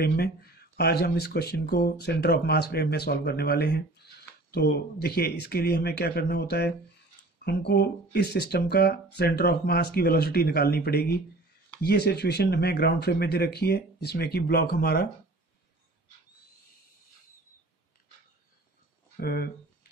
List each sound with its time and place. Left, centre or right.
0.0 s speech: left
19.1 s speech: left